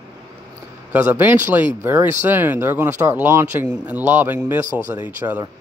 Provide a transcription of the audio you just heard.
Because eventually, very soon, they're going to start launching and lobbing missiles at each other.